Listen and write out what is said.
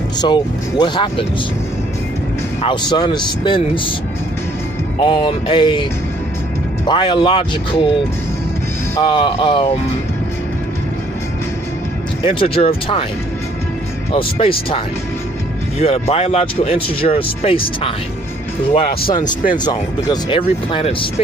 So what happens? Our sun spins on a biological integer of time, of space-time. You got a biological integer of space-time is what our sun spins on, because every planet spins.